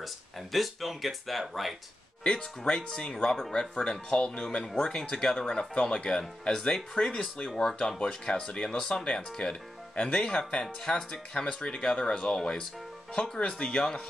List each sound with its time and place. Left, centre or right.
0.0 s speech: centre
2.2 s speech: centre